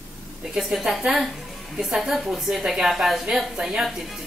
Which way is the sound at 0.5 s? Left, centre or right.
Centre.